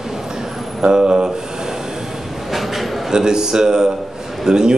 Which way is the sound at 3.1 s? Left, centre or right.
Centre.